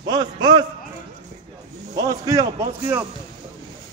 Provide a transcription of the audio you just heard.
Bas bas. Baskı yap, baskı yap.